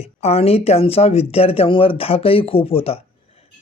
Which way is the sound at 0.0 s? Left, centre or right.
Left.